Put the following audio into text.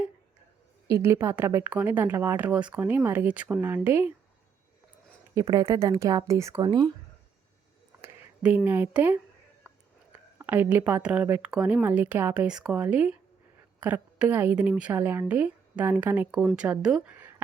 ఇడ్లీ పాత్ర పెట్టుకొని దాంట్లో వాటర్ పోసుకొని మరిగించుకున్నా అండి. ఇప్పుడైతే దాని క్యాప్ తీసుకొని దీన్ని అయితే ఇడ్లీ పాత్రలో పెట్టుకొని మళ్ళీ క్యాప్ వేసుకోవాలి. కరెక్ట్గా 5 నిమిషాలే అండి, దానికన్నా ఎక్కువ ఉంచొద్దు.